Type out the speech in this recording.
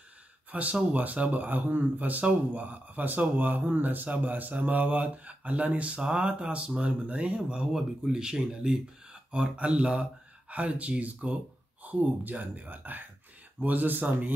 फसव्वाहुन्न सबअ समावात, अल्लाह ने 7 आसमान बनाए हैं। वहुवा बिकुल्लि शैइन अलीम, और अल्लाह हर चीज़ को खूब जानने वाला है। मुअज़्ज़ज़ सामीन।